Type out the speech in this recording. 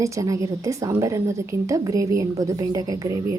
ಚೆನ್ನಾಗಿರುತ್ತೆ. ಸಾಂಬಾರು ಅನ್ನೋದಕ್ಕಿಂತ ಗ್ರೇವಿ ಅನ್ಬೋದು, ಬೆಂಡೆಕಾಯಿ ಗ್ರೇವಿ.